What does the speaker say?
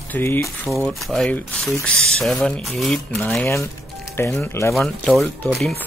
3 4 5 6 7 8 9 10 11 12 13.